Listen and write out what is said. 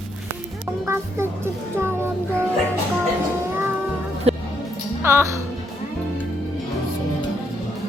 돈가스 집처럼 들을 거예요. 아.